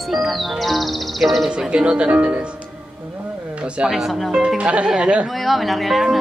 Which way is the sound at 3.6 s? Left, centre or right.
Right.